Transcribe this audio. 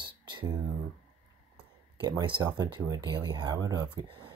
To get myself into a daily habit of